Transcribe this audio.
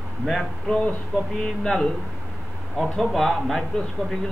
ম্যাক্রোস্কোপিনাল অথবা মাইক্রোস্কোপিক।